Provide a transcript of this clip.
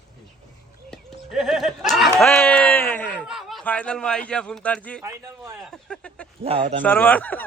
ફાઇનલમાં આવી ગયા ફૂમતાડજી. લાવો તમે. સરવણ.